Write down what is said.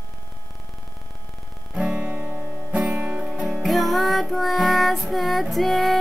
God bless the day.